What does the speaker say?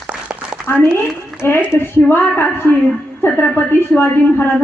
आणि एक शिवा काशीद छत्रपती शिवाजी महाराज.